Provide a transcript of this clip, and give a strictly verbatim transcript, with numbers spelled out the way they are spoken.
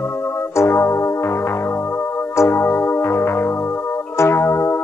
(no speech)